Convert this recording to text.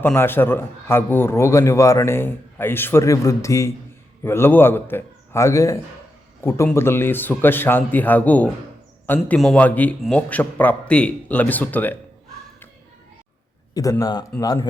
ಪಾಪನಾಶ ಹಾಗೂ ರೋಗ ನಿವಾರಣೆ, ಐಶ್ವರ್ಯ ವೃದ್ಧಿ ಇವೆಲ್ಲವೂ ಆಗುತ್ತೆ. ಹಾಗೆ ಕುಟುಂಬದಲ್ಲಿ ಸುಖ, ಶಾಂತಿ ಹಾಗೂ ಅಂತಿಮವಾಗಿ ಮೋಕ್ಷ ಪ್ರಾಪ್ತಿ ಲಭಿಸುತ್ತದೆ. ಇದನ್ನು ನಾನು.